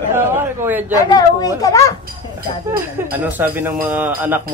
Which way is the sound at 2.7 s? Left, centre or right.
Centre.